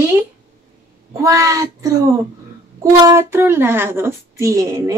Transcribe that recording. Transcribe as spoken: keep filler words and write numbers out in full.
Y cuatro. Cuatro lados tiene.